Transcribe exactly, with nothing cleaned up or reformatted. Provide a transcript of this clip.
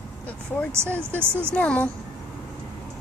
But Ford says this is normal.